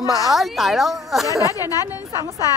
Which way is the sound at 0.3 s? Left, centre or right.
Centre.